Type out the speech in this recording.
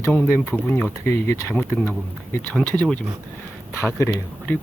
고정된 부분이 어떻게 이게 잘못됐나 봅니다. 이게 전체적으로 지금 다 그래요. 그리고.